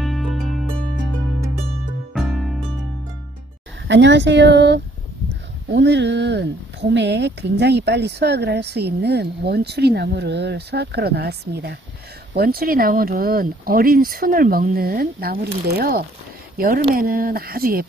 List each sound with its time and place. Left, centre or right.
0.0 s music: centre
2.1 s music: centre
3.8 s speech: right